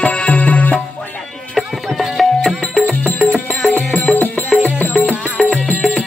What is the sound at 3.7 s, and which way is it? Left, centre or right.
Music, left.